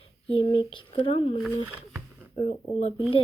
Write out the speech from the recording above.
22 gram mı ne olabilir?